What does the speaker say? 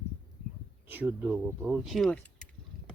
Чудово получилось.